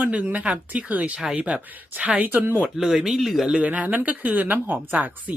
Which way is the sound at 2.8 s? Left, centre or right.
Centre.